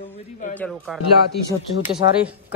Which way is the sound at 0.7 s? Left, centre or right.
Centre.